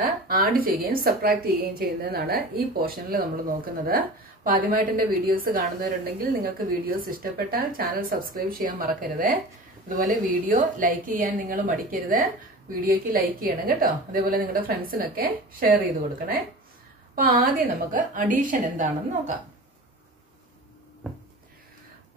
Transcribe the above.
Add ചെയ്യുകയും subtract ചെയ്യുകയും ചെയ്യുന്നതെന്നാണ് ഈ പോർഷനിൽ നമ്മൾ നോക്കുന്നത്. അപ്പോൾ ആദ്യമായിട്ട് എൻ്റെ വീഡിയോസ് കാണുന്നവരുണ്ടെങ്കിൽ നിങ്ങൾക്ക് വീഡിയോസ് ഇഷ്ടപ്പെട്ടാൽ ചാനൽ സബ്സ്ക്രൈബ് ചെയ്യാൻ മറക്കരുത്. അതുപോലെ വീഡിയോ ലൈക്ക് ചെയ്യാൻ നിങ്ങൾ മടിക്കരുത്. വീഡിയോയ്ക്ക് ലൈക്ക് ചെയ്യണം കേട്ടോ. അതേപോലെ നിങ്ങളുടെ ഫ്രണ്ട്സിനൊക്കെ ഷെയർ ചെയ്ത് കൊടുക്കണേ. അപ്പോൾ ആദ്യം നമുക്ക് അഡീഷൻ എന്താണെന്ന് നോക്കാം.